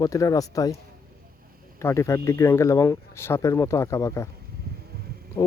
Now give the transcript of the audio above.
প্রতিটা রাস্তায় 35 degree angle এবং সাপের মতো আঁকা বাঁকা।